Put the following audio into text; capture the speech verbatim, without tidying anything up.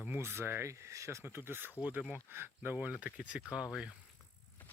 Музей. Зараз ми туди сходимо, доволі таки цікавий.